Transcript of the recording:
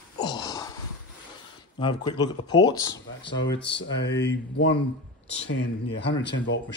Oh. I'll have a quick look at the ports. So it's a 110 volt.